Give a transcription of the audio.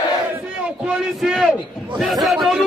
Coliseu, Coliseu, pesadão no